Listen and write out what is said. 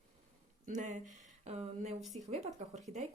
Не у всіх випадках орхідейку.